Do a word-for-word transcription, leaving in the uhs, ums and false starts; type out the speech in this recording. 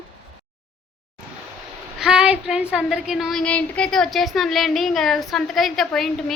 Hi friends అందరికీ. ఇంకా ఇంటికైతే వచ్చేసినానులేండి. ఇంకా సంతకైతే పోయింటిమి.